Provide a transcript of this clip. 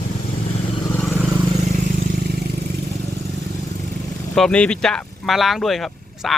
รอบนี้พี่จะมาล้างด้วยครับสะอาด